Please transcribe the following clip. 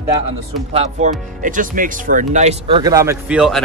That on the swim platform, it just makes for a nice ergonomic feel and